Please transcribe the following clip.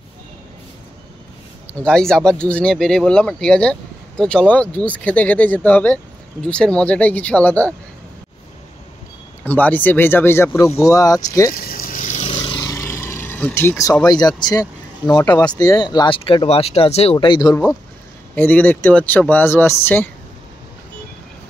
Guys আবার juice নিয়ে বেরিয়ে বললাম, ঠিক আছে? তো চলো জুস খেতে খেতে যেতে হবে, জুসের মজাটাই কিছু আলাদা। বারিশে ভেজা ভেজা পুরো গোয়া আজকে। ঠিক সবাই যাচ্ছে, 9টা বাজতে যায়, লাস্ট কাট বাসটা আছে ওটাই ধরবো। এদিকে দেখতে পাচ্ছ বাস বাসছে।